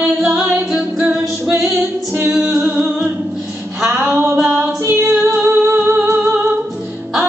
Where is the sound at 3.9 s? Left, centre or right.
Right.